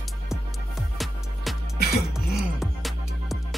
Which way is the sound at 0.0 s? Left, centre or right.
Centre.